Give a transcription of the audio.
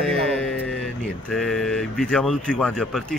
Niente, invitiamo tutti quanti a partecipare.